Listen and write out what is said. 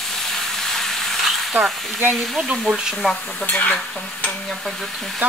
Так, я не буду больше масла добавлять, потому что у меня пойдет сметана.